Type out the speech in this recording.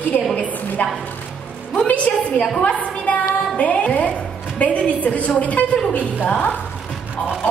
기대해 보겠습니다. 문미 씨였습니다. 고맙습니다. 네. Madness. 그렇죠. 우리 타이틀곡이니까.